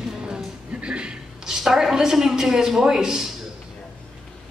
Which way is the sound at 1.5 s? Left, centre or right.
Centre.